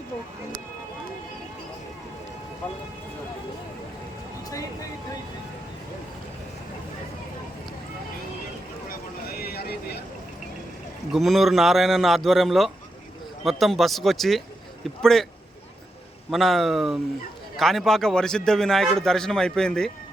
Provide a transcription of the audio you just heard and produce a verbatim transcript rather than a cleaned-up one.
గుమ్మనూరు నారాయణ ఆధ్వర్యంలో మొత్తం బస్సుకు వచ్చి ఇప్పుడే మన కాణిపాక వరసిద్ధి వినాయకుడు దర్శనం అయిపోయింది.